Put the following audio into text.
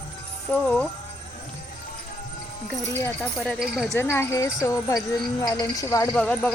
So घरी आता परत एक भजन आहे. सो भजनवाल्यांची वाट बघत बघत.